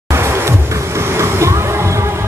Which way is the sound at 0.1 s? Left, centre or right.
Right.